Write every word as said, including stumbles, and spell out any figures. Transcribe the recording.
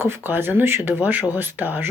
Вказано щодо вашого стажу.